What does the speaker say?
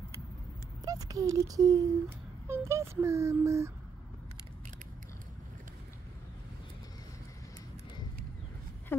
That's Curlicue. And that's Mama. Have